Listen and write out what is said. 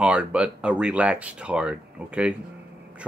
Hard, but a relaxed hard, okay?